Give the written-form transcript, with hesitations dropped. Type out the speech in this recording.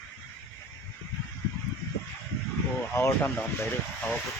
ও হাওয়ার ঠান্ডা বাইরে হাওয়া।